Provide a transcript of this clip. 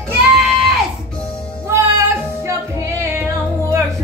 Yes! Worship him, worship.